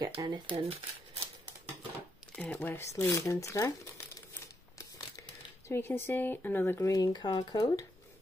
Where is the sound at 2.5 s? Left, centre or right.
Left.